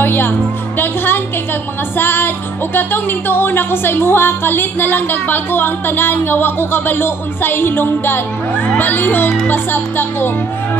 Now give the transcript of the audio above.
Daghan kay kag mga saad ug katong ningtuon ako sa imuha, kalit na lang nagbago ang tanan nga wa ko kabalo unsay hinungdan. Palihog pasabta ko.